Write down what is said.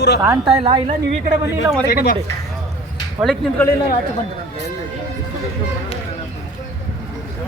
ಕಾಣ್ತಾ ಇಲ್ಲ. ಇಲ್ಲ, ನೀವು ಈ ಕಡೆ ಬನ್ನಿ, ಇಲ್ಲ ಒಳಗೆ ಬನ್ನಿ. ಒಳಗೆ ನಿಂತ್ಕೊಳ್ಳಿ, ಇಲ್ಲ ಆಚೆ ಬನ್ನಿ.